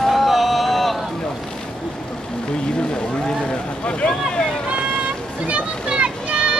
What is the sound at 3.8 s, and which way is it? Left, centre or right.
Vehicle, left.